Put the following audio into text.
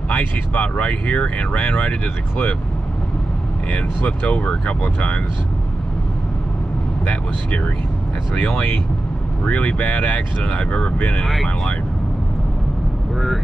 Icy spot right here and ran right into the cliff and flipped over a couple of times. That was scary. That's the only really bad accident I've ever been in in my life. We're